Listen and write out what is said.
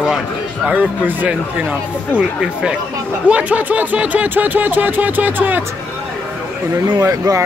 One. I represent in a full effect. Watch, watch, watch. You know what go.